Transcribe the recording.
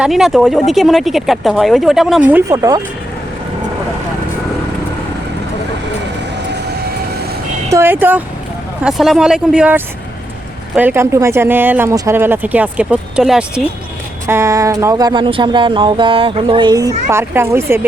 জানি না তো, ওই ওদিকে মনে হয় টিকিট কাটতে হয়, ওই যে ওটা মনে হয় মূল ফটক। তো এই তো, আসসালামু আলাইকুম viewers, welcome to my channel. আমি সারাবেলা থেকে আজকে চলে আসছি। নওগাঁর মানুষ আমরা। নওগাঁ হলো এই পার্কটা হয়েছে।